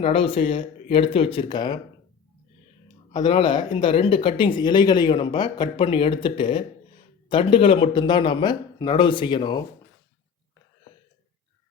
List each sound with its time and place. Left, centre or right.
0.0 s speech: left
3.2 s speech: left